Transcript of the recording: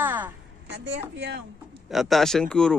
Cadê avião? Ela tá achando que o urubu.